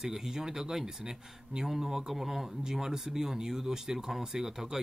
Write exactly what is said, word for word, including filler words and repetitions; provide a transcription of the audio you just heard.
性が非常に高いんですね。日本の若者を自丸するように誘導している可能性が高い。